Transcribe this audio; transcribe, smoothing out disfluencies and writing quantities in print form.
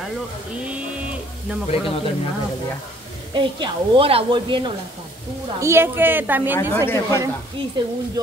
Y no me acuerdo qué más. Es que ahora voy viendo la factura. Y es que también dice que quiere. Y según yo.